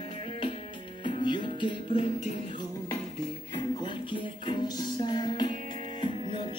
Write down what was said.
Yo te protejo de cualquier cosa. No.